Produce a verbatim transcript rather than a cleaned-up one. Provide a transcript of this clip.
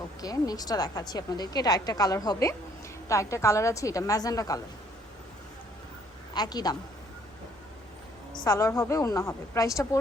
ওকে, নেক্সটটা দেখাচ্ছি আপনাদেরকে। এটা একটা কালার হবে, এটা একটা কালার আছে, এটা ম্যাজেন্ডা কালার, একই দাম। সালোয়ার হবে, ওড়না হবে। প্রাইসটা।